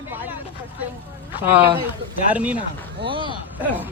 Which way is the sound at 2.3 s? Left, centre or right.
Centre.